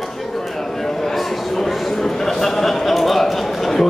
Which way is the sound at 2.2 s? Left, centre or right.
Centre.